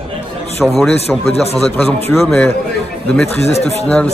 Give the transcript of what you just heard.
Survolé, si on peut dire, sans être présomptueux, mais de maîtriser cette finale.